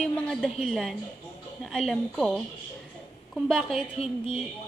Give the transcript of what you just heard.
Yung mga dahilan na alam ko kung bakit hindi.